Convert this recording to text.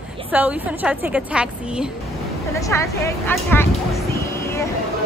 So we finna try to take a taxi. Finna try to take a taxi.